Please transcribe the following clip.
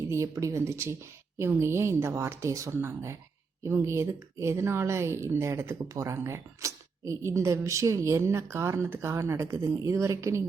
இது எப்படி வந்துச்சு, இவங்க ஏன் இந்த வார்த்தையை சொன்னாங்க, இவங்க எதனால் இந்த இடத்துக்கு போகிறாங்க, இந்த விஷயம் என்ன காரணத்துக்காக நடக்குதுங்க, இது வரைக்கும் நீங்கள்.